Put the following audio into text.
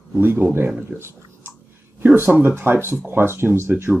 legal damages. Here are some of the types of questions that you're